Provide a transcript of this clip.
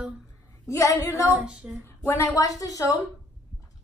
Yeah, you know, Sure. when I watched the show,